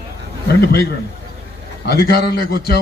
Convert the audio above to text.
రండి, పైకి రండి. అధికారంలోకి వచ్చాము.